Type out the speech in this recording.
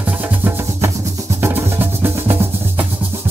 (no speech)